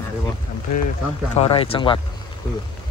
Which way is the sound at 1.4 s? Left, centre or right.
Centre.